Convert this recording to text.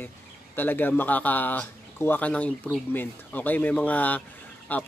Talaga makakakuha ka ng improvement. Okay, may mga